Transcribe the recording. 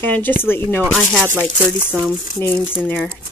And just to let you know, I had like 30 some names in there.